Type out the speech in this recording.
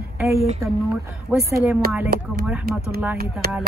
آيات النور. والسلام عليكم ورحمة الله تعالى.